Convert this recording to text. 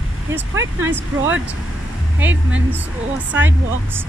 There's quite nice broad pavements or sidewalks.